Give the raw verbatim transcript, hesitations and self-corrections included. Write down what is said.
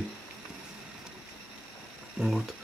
Вот.